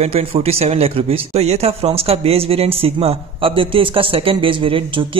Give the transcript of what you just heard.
7.47 lakh rupees. तो ये था फ्रॉन्क्स का base variant sigma. अब देखते हैं इसका second base variant जो कि